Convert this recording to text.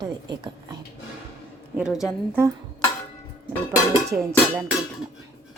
ఇక ఈ రోజంతా ఈ పని చేయించాలనుకుంటున్నా.